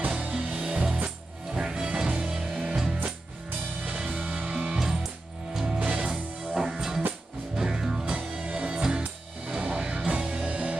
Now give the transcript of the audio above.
(no speech)